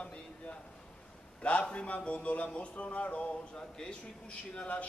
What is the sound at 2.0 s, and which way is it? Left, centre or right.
Speech, left.